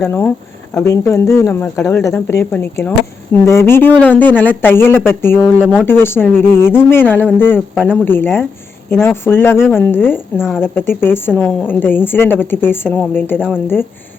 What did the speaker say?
அப்படின்ட்டு வந்து நம்ம கடவுள்கிட்ட தான் ப்ரே பண்ணிக்கணும். இந்த வீடியோவில் வந்து என்னால் தையலை பற்றியோ இல்லை மோட்டிவேஷ்னல் வீடியோ எதுவுமே என்னால் வந்து பண்ண முடியல. ஏன்னா ஃபுல்லாகவே வந்து நான் அதை பற்றி பேசணும், இந்த இன்சிடெண்ட்டை பற்றி பேசணும் அப்படின்ட்டு தான் வந்து.